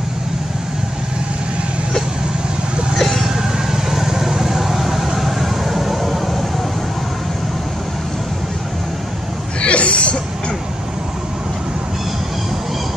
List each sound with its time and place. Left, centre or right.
3.0 s vehicle: centre
3.3 s vehicle: centre
9.6 s a sound: left